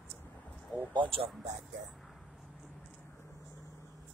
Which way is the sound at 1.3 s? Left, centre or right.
Centre.